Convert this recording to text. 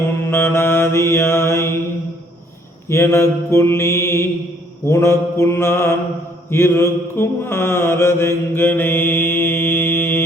உன்னனாதியாய் எனக்குள் நீ உனக்குள் நான் இருக்குமாறதெங்கனே.